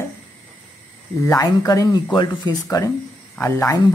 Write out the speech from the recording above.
Line current equal to phase current R line.